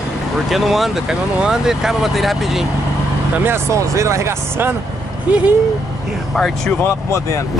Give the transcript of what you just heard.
Porque não anda, o caminhão não anda e acaba a bateria rapidinho. Também a sonzeira vai arregaçando. Partiu, vamos lá pro Modena.